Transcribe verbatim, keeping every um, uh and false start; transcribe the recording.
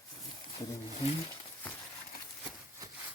Дринь-дринь.